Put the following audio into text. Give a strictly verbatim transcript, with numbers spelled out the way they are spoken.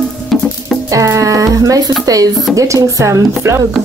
Uh, my sister is getting some flour.